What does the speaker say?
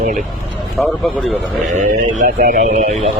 1000 ರೂಪಾಯಿ ಕೊಡಿ ಇವಾಗ. ಏ ಇಲ್ಲ ಸರ್, ಇವಾಗ.